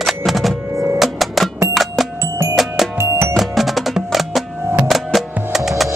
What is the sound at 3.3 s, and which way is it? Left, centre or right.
Music, centre.